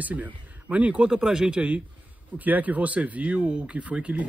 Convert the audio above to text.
Maninho, conta pra gente aí o que é que você viu, o que foi que lhe